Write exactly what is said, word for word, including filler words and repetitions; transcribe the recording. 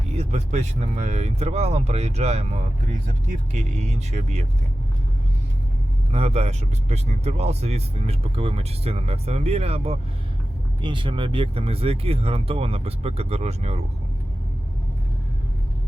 І з безпечним е, інтервалом проїжджаємо крізь автівки і інші об'єкти. Нагадаю, що безпечний інтервал — це відстань між боковими частинами автомобіля або іншими об'єктами, за яких гарантована безпека дорожнього руху.